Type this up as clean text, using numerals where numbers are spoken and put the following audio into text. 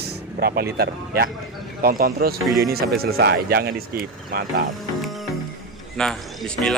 Berapa liter ya. Tonton terus video ini sampai selesai, jangan di skip. Mantap. Nah, bismillah.